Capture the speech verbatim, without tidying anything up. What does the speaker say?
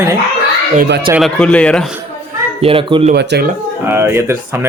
ওই বাচ্চাগুলা খুললে, এরা এরা খুললো বাচ্চাগুলো, আর এদের সামনে।